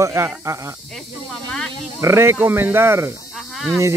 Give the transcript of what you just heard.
Es tu mamá y tu recomendar. Ajá. Ni